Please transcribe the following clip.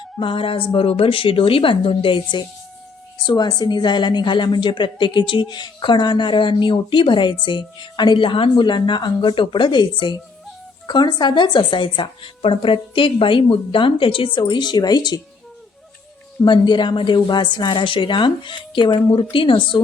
महाराज बरोबर शिदोरी बांधून द्यायचे. सुवासिनी जायला निघाल्या म्हणजे प्रत्येकीची खणा नारळांनी ओटी भरायचे आणि लहान मुलांना अंगटोपडं द्यायचे. खण साधाच असायचा, पण प्रत्येक बाई मुद्दाम त्याची चोळी शिवायची. मंदिरामध्ये उभा असणारा श्रीराम केवळ मूर्ती नसून.